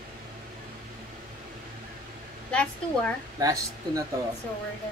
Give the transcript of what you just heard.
Last two, ah. Last two na to. So we're gonna